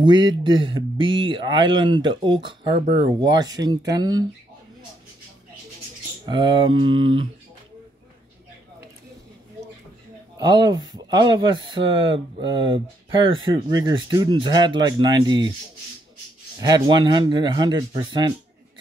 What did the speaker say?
Whidbey Island, Oak Harbor, Washington. All of us parachute rigger students had like 90, had 100%